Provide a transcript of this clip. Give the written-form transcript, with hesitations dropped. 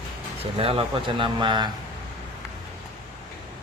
เสร็จแล้วเราก็จะนำมา